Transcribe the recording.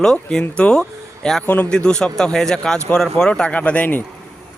কিন্তু এখন অবধি 2 সপ্তাহ হয়ে যায় কাজ করার পরেও টাকাটা দেয়নি।